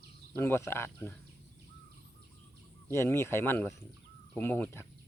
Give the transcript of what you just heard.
มันบ่สะอาดนะ ย้านมีไขมันว่าซั่น ผมบ่ฮู้จัก